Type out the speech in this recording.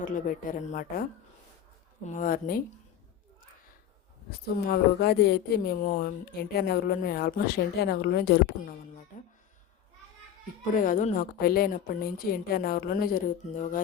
పెట్టారనమాట అమ్మవారిని. సో మా ఉగాది అయితే మేము ఎన్టీఆర్ నగర్లోనే, ఆల్మోస్ట్ ఎన్టీఆర్ నగర్లోనే జరుపుకున్నాం అనమాట. ఇప్పుడే కాదు, నాకు పెళ్ళి అయినప్పటి నుంచి ఎన్టీఆర్ నగర్లోనే జరుగుతుంది ఉగాది.